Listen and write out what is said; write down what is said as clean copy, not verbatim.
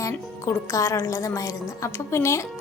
ഞാൻ കൊടുക്കാറുള്ളത് മരുന്ന്. അപ്പോൾ പിന്നെ.